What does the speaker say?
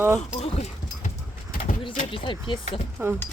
우리 저리 잘 피했어.